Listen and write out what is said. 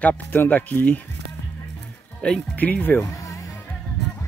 Captando aqui. É incrível.